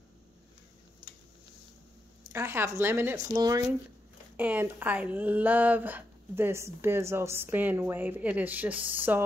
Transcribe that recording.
I have laminate flooring, and I love this Bissell Spinwave. It is just so